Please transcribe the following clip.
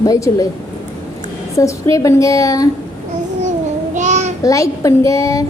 By சொல்லு. Subscribe பண்ணுங்க, like பண்ணுங்க.